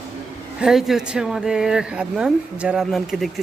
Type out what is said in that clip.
এই যে হচ্ছে আমাদের আদনান, যারা আদনানকে দেখতে।